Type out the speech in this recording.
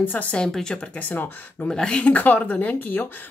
Semplice perché sennò non me la ricordo neanch'io.